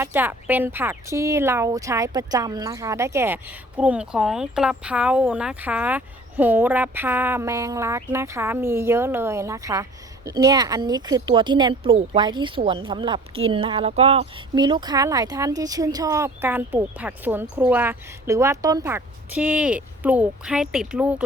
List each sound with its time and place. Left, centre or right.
0.0 s speech: centre